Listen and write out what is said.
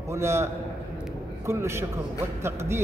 هنا كل الشكر والتقدير.